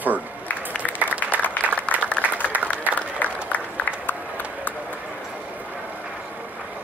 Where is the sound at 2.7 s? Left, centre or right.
Left.